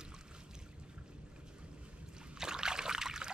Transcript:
(no speech)